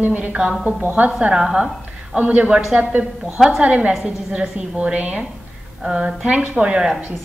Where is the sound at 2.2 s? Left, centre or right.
Right.